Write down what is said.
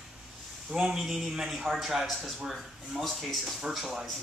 We won't be needing many hard drives because we're, in most cases, virtualizing.